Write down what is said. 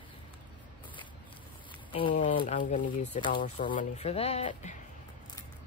And I'm going to use the dollar store money for that.